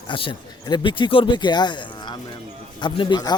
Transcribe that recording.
আসেন, এটা বিক্রি করবে কে? আপনি?